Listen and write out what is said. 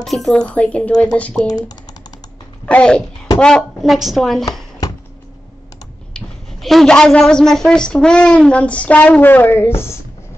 People like enjoy this game. Alright, well, next one. Hey guys, that was my first win on Skywars.